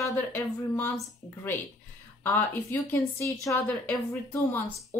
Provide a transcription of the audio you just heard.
Other every month, great. If you can see each other every 2 months.